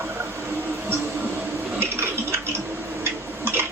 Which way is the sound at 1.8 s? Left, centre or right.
Right.